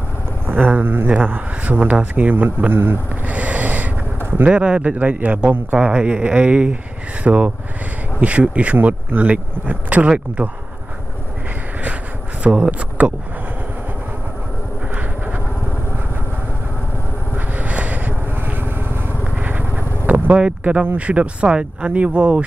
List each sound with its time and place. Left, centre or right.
0.5 s speech: right
3.3 s a sound: right
4.5 s speech: centre
12.4 s speech: right
15.0 s vehicle: right
17.6 s vehicle: right
20.3 s speech: centre